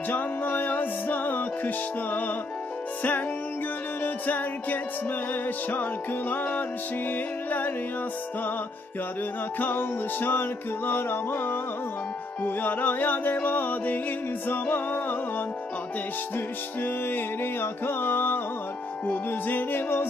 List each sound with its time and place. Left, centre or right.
0.1 s music: left
3.0 s music: left
9.6 s music: left
16.8 s music: left